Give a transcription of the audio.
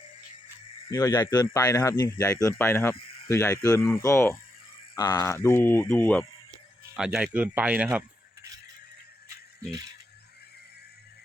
นี่ก็ใหญ่เกินไปนะครับ นี่ใหญ่เกินไปนะครับ คือใหญ่เกินมันก็ ดูแบบ ใหญ่เกินไปนะครับ นี่